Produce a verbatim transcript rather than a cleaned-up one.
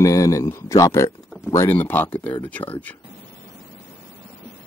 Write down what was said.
In and drop it right in the pocket there to charge.